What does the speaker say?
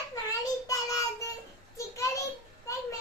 ಮಾಡಿದ್ದಲ್ಲ ಅದು ಚಿಕ್ಕದಿ.